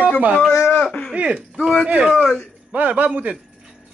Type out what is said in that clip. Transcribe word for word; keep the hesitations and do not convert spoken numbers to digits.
Man. Hier. Doe het, Hier. joh. Waar, waar moet dit?